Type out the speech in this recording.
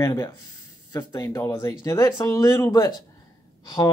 Around about $15 each. Now that's a little bit high.